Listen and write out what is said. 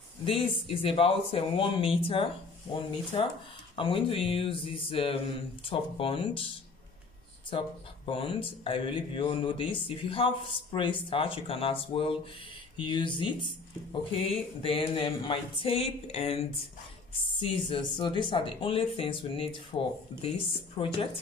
This is about 1 meter. 1 meter. I'm going to use this top bond. Top bond. I believe you all know this. If you have spray starch, you can as well use it. Okay, then my tape and scissors. So these are the only things we need for this project.